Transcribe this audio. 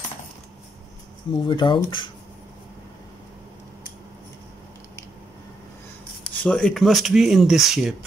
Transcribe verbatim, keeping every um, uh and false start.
Move it out. So it must be in this shape.